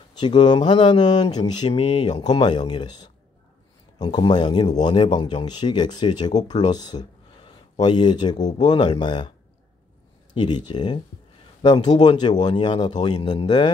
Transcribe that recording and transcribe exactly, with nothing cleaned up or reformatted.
지금 하나는 중심이 영, 영이랬어. 영, 영인 원의 방정식 x의 제곱 플러스 y의 제곱은 얼마야? 일이지. 그 다음 두 번째 원이 하나 더 있는데.